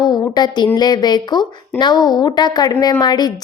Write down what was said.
ಊಟ ತಿನ್ನಲೇಬೇಕು. ನಾವು ಊಟ ಕಡಿಮೆ ಮಾಡಿ.